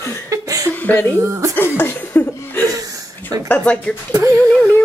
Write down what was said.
Ready? That's like your.